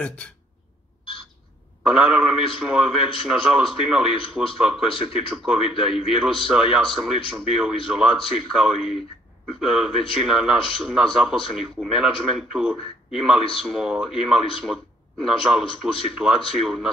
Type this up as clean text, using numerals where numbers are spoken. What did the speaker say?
Pa naravno, mi smo već, nažalost, imali iskustva koje se tiču COVID-a i virusa. Ja sam lično bio u izolaciji kao i većina nas zaposlenih u menadžmentu. Imali smo, nažalost, tu situaciju. Na